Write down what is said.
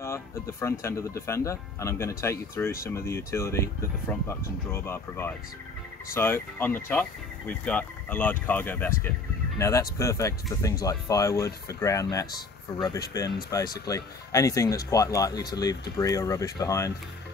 At the front end of the Defender, and I'm going to take you through some of the utility that the front box and drawbar provides. So on the top, we've got a large cargo basket. Now that's perfect for things like firewood, for ground mats, for rubbish bins, basically anything that's quite likely to leave debris or rubbish behind.